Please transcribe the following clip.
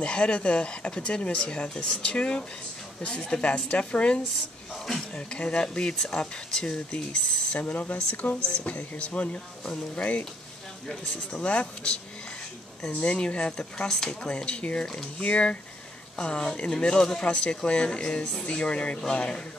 The head of the epididymis, you have this tube. This is the vas deferens. Okay, that leads up to the seminal vesicles. Okay, here's one on the right. This is the left. And then you have the prostate gland here and here. In the middle of the prostate gland is the urinary bladder.